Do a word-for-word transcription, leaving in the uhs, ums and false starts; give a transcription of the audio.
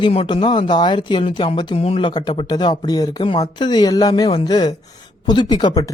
மட்டும்தான் அந்த ஆயிரத்தி எழுநூற்றி ஐம்பத்தி மூணில் கட்டப்பட்டது அப்படியே இருக்குது. மற்றது எல்லாமே வந்து புதுப்பிக்கப்பட்டு.